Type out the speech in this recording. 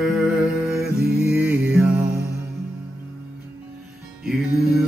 Worthy are you.